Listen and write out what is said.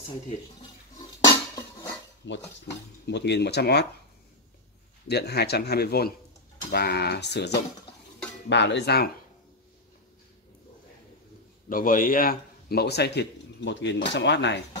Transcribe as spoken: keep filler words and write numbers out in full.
Xay thịt một nghìn một trăm oát, điện hai trăm hai mươi vôn và sử dụng ba lưỡi dao. Đối với mẫu xay thịt một nghìn một trăm oát này.